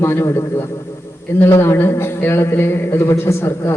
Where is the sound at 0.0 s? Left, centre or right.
Left.